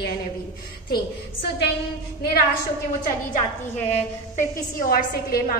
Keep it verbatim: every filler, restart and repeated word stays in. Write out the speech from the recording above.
And everything. So then निराश होके वो चली जाती है, फिर किसी और से क्ले।